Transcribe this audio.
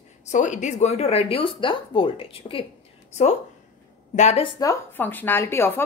So it is going to reduce the voltage. Okay, so that is the functionality of a